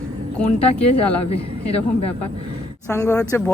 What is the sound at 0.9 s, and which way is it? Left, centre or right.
Speech, centre.